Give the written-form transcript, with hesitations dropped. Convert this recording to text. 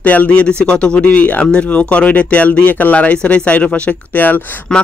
তেল দিয়ে দিছি কত ফুটি আপনার কড়াইয়ে তেল দিয়ে একটা লড়াই সারাই চারিপাশে তেল।